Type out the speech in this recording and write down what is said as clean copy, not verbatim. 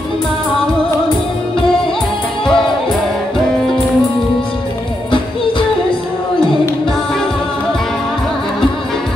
마음인데 잊을 수 있나.